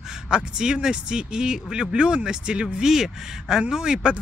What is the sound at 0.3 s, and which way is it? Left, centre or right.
Speech, right.